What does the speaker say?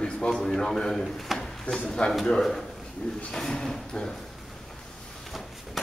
Piece puzzle, you know, man, you take some time to do it. Years. Yeah.